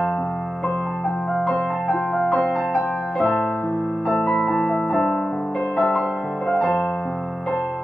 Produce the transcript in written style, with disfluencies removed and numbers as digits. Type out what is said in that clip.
(no speech)